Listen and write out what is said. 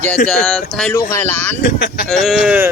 จะให้ลูกให้หลาน